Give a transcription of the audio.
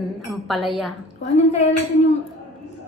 Ampalaya. Kuhanin kaya natin yung.